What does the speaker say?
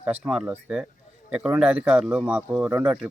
కస్టమర్లు వస్తే ఇక్కడ ఉండే అధికారులు మాకు రెండో ట్రిప్.